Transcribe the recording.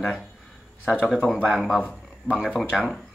Đây, sao cho cái vòng vàng bằng cái vòng trắng.